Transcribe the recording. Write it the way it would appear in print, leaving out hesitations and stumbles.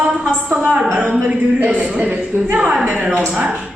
Hastalar var, onları görüyorsun. Evet, Ne haldeler onlar?